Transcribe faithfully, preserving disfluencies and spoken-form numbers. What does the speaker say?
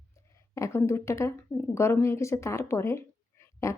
এখন দুধটাকা গরম হয়ে গেছে, তারপরে এক।